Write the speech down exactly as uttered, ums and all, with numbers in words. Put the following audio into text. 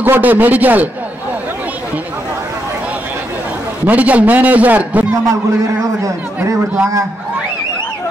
Pudukottai medical medical manager Singammal குழு வீரர்கள் கொஞ்சம் விரைவுபடுத்துவாங்க.